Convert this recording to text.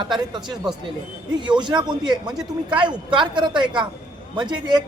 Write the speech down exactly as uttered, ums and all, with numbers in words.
म्हातारे तसेच बसलेले आहे. ही योजना कोणती आहे? म्हणजे तुम्ही काय उपकार करत आहे का? म्हणजे एक.